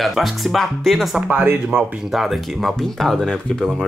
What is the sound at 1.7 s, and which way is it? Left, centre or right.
Speech, right.